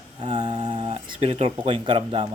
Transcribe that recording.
Spiritual po kayong karamdaman.